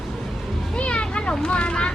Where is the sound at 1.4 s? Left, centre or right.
Left.